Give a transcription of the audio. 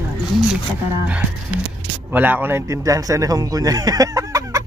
Wala akong naintindihan sa Nihongo niya.